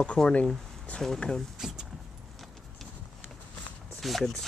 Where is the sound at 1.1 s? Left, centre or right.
Centre.